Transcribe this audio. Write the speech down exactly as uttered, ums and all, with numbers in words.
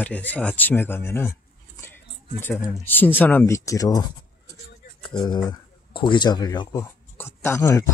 그래서 아침에 가면은 이제 신선한 미끼로 그 고기 잡으려고 그 땅을.